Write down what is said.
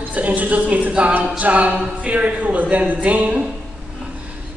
To introduce me to John Feerick, who was then the dean.